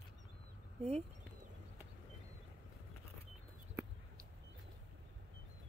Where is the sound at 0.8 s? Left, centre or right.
Right.